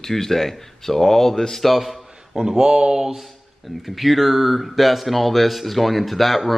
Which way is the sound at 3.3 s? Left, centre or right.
Centre.